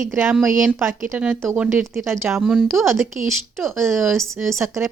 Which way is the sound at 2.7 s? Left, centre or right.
Right.